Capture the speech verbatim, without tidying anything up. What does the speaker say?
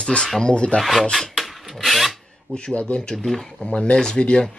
This and move it across, okay, which we are going to do on my next video.